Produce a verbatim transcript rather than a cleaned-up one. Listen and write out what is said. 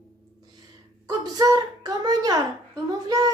Кобзар Каменяр вимовляє.